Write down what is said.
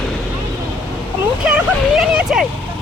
মুখে এরকম নিয়ে নিয়েছে।